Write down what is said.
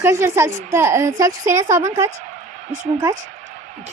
Arkadaşlar Selçuk'ta, Selçuk senin hesabın kaç? 3000 kaç?